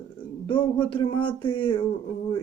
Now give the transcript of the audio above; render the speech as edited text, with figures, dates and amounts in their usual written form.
Довго тримати.